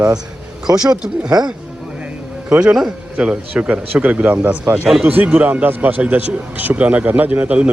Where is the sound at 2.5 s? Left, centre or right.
Centre.